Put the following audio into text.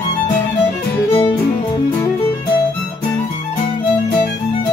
(no speech)